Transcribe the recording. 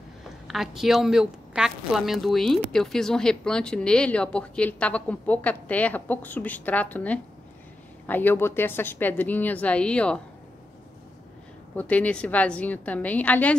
Aqui é o meu cacto amendoim. Eu fiz um replante nele, ó, porque ele tava com pouca terra, pouco substrato, né? Aí eu botei essas pedrinhas aí, ó. Botei nesse vasinho também. Aliás,